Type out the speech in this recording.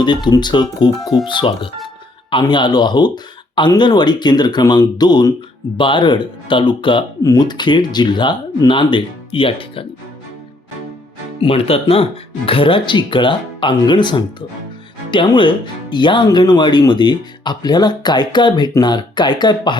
तुमचं खूप खूप स्वागत. आम्ही आलो आहोत अंगणवाडी केंद्र क्रमांक 2, बारड, तालुका मुदखेड, जिल्हा नांदेड या ठिकाणी. म्हणतात ना, घराची कळा अंगण सांगतं. त्यामुळे या अंगणवाडीमध्ये आपल्याला काय काय भेटणार, काय काय पाहायला.